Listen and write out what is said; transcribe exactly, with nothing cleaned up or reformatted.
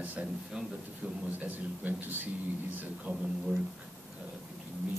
Signed the film, but the film was, as you're going to see, is a common work uh, between me.